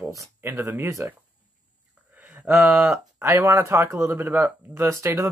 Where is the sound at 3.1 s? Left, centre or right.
Right.